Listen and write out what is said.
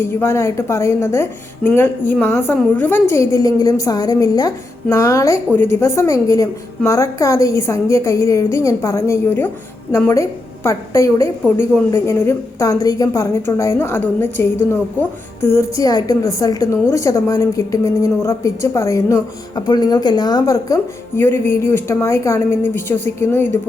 ചെയ്യുവാനായിട്ട് പറയുന്നത്. നിങ്ങൾ ഈ മാസം മുഴുവൻ ചെയ്തില്ലെങ്കിലും സാരമില്ല, നാളെ ഒരു ദിവസമെങ്കിലും മറക്കാതെ ഈ സംഖ്യ കയ്യിലെഴുതി ഞാൻ പറഞ്ഞ ഈ ഒരു നമ്മുടെ പട്ടയുടെ പൊടി കൊണ്ട് ഞാനൊരു താന്ത്രികം പറഞ്ഞിട്ടുണ്ടായിരുന്നു, അതൊന്ന് ചെയ്തു നോക്കൂ. തീർച്ചയായിട്ടും റിസൾട്ട് 100% കിട്ടുമെന്ന് ഞാൻ ഉറപ്പിച്ച് പറയുന്നു. അപ്പോൾ നിങ്ങൾക്ക് എല്ലാവർക്കും ഈ ഒരു വീഡിയോ ഇഷ്ടമായി കാണുമെന്ന് വിശ്വസിക്കുന്നു.